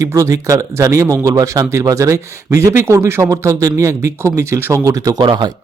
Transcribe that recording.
তীব্র ধিক্কার জানিয়ে মঙ্গলবার শান্তির বাজারে বিজেপি কর্মী সমর্থকদের নিয়ে এক বিক্ষোভ মিছিল সংগঠিত করা হয়।